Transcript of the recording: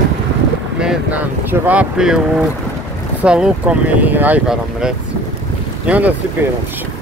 Ne znam, ćevapi sa lukom i ajvarom, recimo. I onda si biraš.